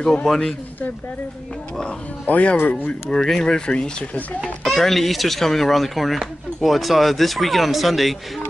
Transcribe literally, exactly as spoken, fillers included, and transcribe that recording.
Go bunny. They're better than you. Wow. Oh yeah, we're, we- we're getting ready for Easter because apparently Easter's coming around the corner. Well, it's uh, this weekend on Sunday.